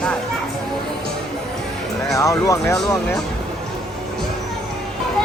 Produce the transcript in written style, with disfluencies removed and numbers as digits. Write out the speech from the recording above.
แล้วล่วงแล้วล่วงแล้ว